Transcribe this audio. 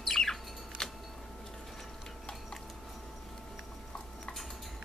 (no speech)